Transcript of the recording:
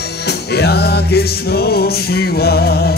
jakieś nosiła.